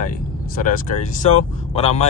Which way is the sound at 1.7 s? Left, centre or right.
Centre.